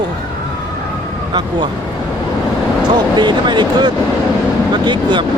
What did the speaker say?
น่ากลัว โชคดีที่ไม่ได้ขึ้น เมื่อกี้เกือบ